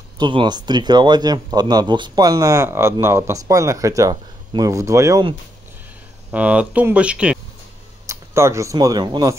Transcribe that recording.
Тут у нас три кровати, одна двухспальная, одна односпальная, хотя мы вдвоем. Тумбочки. Также смотрим, у нас